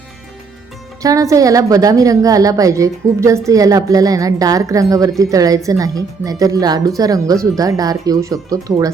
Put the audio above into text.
छान असा याला बदामी रंग आला पाहिजे. खूप जास्त याला आपल्याला आहे ना डार्क रंगावरती तळायचं नाही, नाहीतर लाडूचा रंगसुद्धा डार्क येऊ शकतो. थोडासा.